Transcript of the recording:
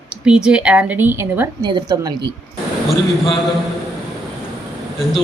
PJ Antony എന്നിവർ നേതൃത്വം നൽകി. ഒരു വിഭാഗം.